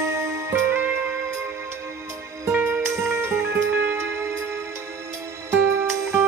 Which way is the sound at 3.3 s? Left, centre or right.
Right.